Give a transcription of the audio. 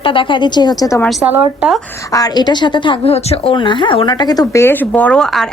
দেখাই দিচ্ছি হচ্ছে তোমার সালোয়ারটা, আর এটার সাথে থাকবে হচ্ছে ওড়না। হ্যাঁ, ওড়নাটা কিন্তু বেশ বড় আর